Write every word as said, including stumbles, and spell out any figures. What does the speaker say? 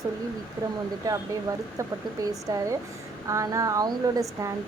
சொல்லி விக்ரம் வந்துட்டு அப்படியே வருத்தப்பட்டு பேசிட்டாரு. ஆனால் அவங்களோட ஸ்டாண்ட்.